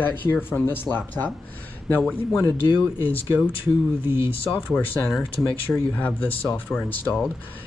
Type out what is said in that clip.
That here from this laptop. Now what you want to do is go to the software center to make sure you have this software installed.